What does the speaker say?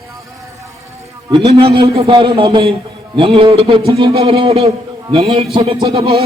ഇന്ന് ഞങ്ങൾക്ക് തരണമേ. ഞങ്ങളോട് തെറ്റ് ചെയ്തവരോട് ഞങ്ങൾ ക്ഷമിച്ചതുപോലെ.